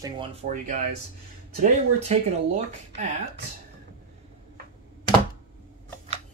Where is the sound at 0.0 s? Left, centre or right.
Centre.